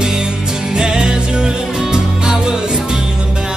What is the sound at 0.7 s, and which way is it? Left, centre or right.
Music, right.